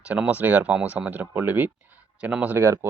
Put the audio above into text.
చిన్నముసలి గారి ఫామ్కి సంబంధించిన కోళ్ళు ఇవి. చిన్నముసలి గారి.